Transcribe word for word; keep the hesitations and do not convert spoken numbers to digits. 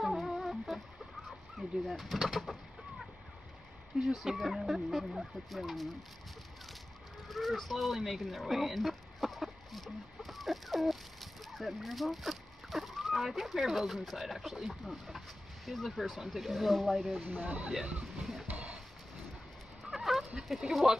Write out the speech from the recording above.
Okay. You do that. You just see, then it'll move and I'll put the other one up. They're slowly making their way in. Okay. Is that Mirabelle? Uh, I think Mirabelle's inside, actually. Oh. She's the first one to go in. She's a little lighter than that. Yeah. Yeah. You walk.